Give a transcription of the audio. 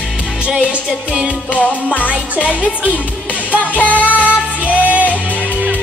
Że jeszcze tylko maj, czerwiec i wakacje.